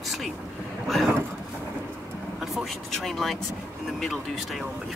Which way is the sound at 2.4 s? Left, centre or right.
Centre.